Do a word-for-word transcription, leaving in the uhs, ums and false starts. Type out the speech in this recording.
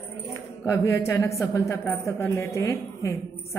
कभी अचानक सफलता प्राप्त कर लेते हैं।